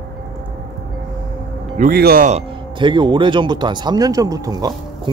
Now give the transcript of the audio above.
여기가 되게 오래전부터 한 3년 전부터인가?